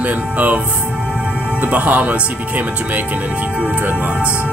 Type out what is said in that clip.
Of the Bahamas, he became a Jamaican and he grew dreadlocks.